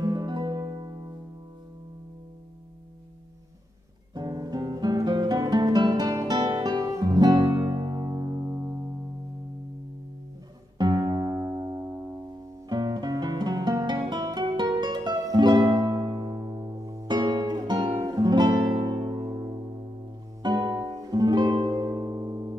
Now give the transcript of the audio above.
(no speech)